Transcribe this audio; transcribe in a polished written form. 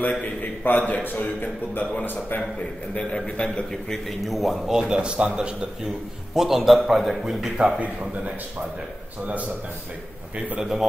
Like a project, so you can put that one as a template, and then every time that you create a new one, all the standards that you put on that project will be copied on the next project. So that's the template. Okay, but at the moment,